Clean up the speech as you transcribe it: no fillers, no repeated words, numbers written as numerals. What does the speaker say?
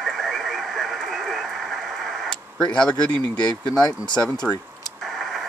Great. Have a good evening, Dave. Good night and 7-3.